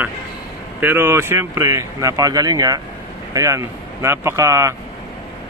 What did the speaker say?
Pero syempre, napakagaling nga. Ayan, napaka